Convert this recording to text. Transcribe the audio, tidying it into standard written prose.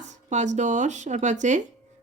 5 10 আর পাঁচে।